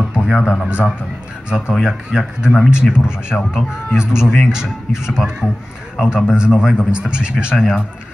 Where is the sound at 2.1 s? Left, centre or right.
Centre.